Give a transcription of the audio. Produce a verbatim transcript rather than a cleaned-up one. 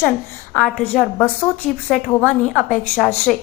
આઠ હજાર બસો ચિપસેટ હોવાની અપેક્ષા છે.